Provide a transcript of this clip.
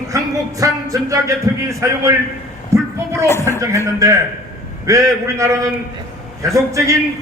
한국산 전자개표기 사용을 불법으로 판정했는데 왜 우리나라는 계속적인